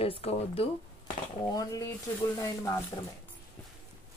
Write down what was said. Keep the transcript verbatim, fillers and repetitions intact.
చేసుకోవద్దు, only triple nine మాత్రమే.